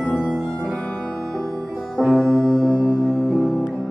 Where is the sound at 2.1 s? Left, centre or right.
Centre.